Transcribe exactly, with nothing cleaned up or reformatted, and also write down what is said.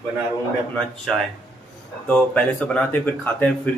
बना रहा हूँ मैं अपना चाय, तो पहले से बनाते हैं फिर खाते हैं फिर।